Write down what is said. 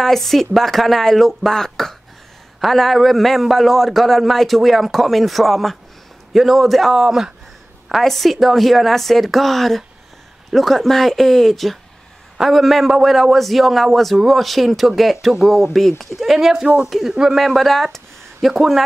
I sit back and I look back and I remember, Lord God Almighty, where I'm coming from. You know, I sit down here and I said, God, look at my age. I remember when I was young, I was rushing to get to grow big. Any of you remember that? You could not.